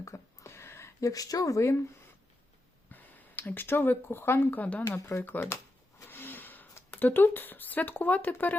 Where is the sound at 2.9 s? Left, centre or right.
Left.